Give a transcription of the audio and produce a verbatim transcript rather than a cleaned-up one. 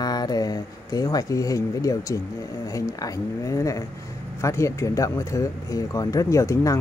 Để kế hoạch ghi hình với điều chỉnh hình ảnh với lại phát hiện chuyển động các thứ, thì còn rất nhiều tính năng.